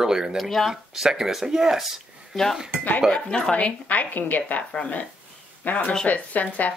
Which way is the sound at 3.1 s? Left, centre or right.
Centre.